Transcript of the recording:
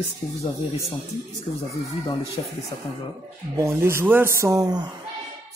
Qu'est-ce que vous avez ressenti? Qu'est-ce que vous avez vu dans le chef de certains joueurs? Bon, les joueurs sont